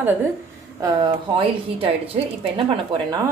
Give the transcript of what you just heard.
அதாவது oil heat ஆகிடுச்சு. இப்போ என்ன பண்ண போகிறேன்னா,